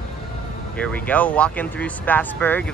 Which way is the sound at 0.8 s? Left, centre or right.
Centre.